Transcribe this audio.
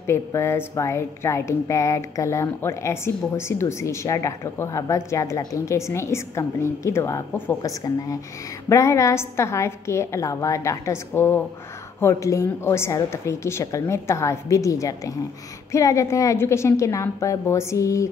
Papers, white writing pad, कलम और ऐसी बहुत सी दूसरी अशिया डॉक्टर को हर वक्त याद दिलाती हैं कि इसने इस कंपनी की दवा को फोकस करना है। बराह रास्त तहाइफ़ के अलावा डॉक्टर्स को होटलिंग और सैर तफरीह की शक्ल में तहाइफ़ भी दिए जाते हैं। फिर आ जाता है एजुकेशन के नाम पर बहुत सी।